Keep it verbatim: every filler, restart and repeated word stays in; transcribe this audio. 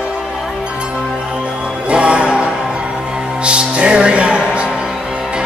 I got wild, staring eyes.